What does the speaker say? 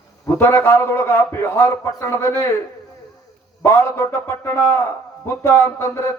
ಬುದ್ಧನ ಕಾಲದೊಳಗ ಬಿಹಾರ ಪಟ್ಟಣದಲ್ಲಿ ಬಹಳ ದೊಡ್ಡ ಪಟ್ಟಣ. ಬುದ್ಧ ಅಂತಂದ್ರೆ.